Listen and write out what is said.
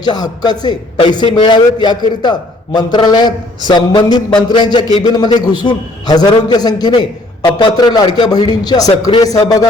हक्काचे पैसे मिळावेत याकरिता मंत्रालयात संबंधित मंत्र्यांच्या केबिनमध्ये घुसून हजारोंच्या संख्येने अपात्र लाडक्या बहिणींच्या सक्रिय सहभागात.